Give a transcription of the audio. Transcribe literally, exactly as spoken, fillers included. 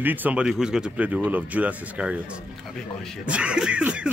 Need somebody who's going to play the role of Judas Iscariot.